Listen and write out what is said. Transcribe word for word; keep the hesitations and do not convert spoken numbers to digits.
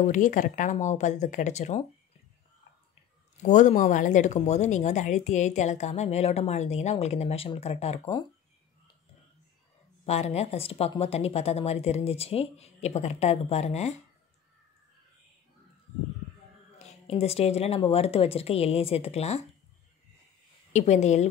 உருகி கரெக்டான மாவு பதத்துக்கு கிடச்சிரும். கோதுமை மாவு அளந்து எடுக்கும்போது நீங்கள் வந்து அழுத்தி அழுத்தி அளக்காமல் மேலோட்டமாக அளந்தீங்கன்னா உங்களுக்கு இந்த மெஷர்மெண்ட் கரெக்டாக இருக்கும். பாருங்கள், ஃபஸ்ட்டு பார்க்கும்போது தண்ணி பத்தாத மாதிரி தெரிஞ்சிச்சு, இப்போ கரெக்டாக இருக்குது பாருங்கள். இந்த ஸ்டேஜில் நம்ம வறுத்து வச்சுருக்க எள்ளையும் சேர்த்துக்கலாம். இப்போ இந்த எள்